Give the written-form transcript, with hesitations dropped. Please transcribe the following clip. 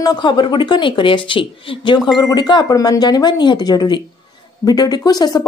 ଖବରଗୁଡ଼ିକ ନେଇକରି ଆସିଛି, ଯେଉଁ ଖବରଗୁଡ଼ିକ ଆପଣମାନେ ଜାଣିବା ନିହାତି ଜରୁରୀ। ଭିଡ଼ିଓଟିକୁ ଶେଷ।